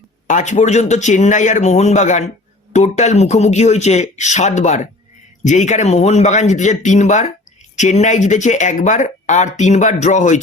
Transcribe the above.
আজ পর্যন্ত চেন্নাই আর মোহনবাগান টোটাল মুখোমুখি হয়েছে 7 বার, যেইখানে মোহনবাগান জিতেছে 3 বার, চেন্নাই জিতেছে একবার আর 3 বার ড্র হয়েছে।